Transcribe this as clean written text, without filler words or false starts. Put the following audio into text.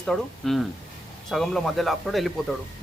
సగంలో మధ్యలో ఆపుతాడు, వెళ్ళిపోతాడు.